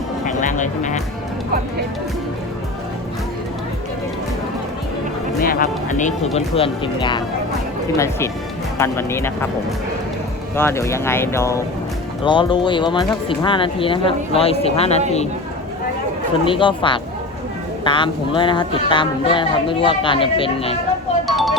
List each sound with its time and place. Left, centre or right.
0.3 s speech: left
5.4 s speech: left; by 9.5 s centre
10.5 s speech: centre
16.5 s speech: centre
21.2 s a sound: centre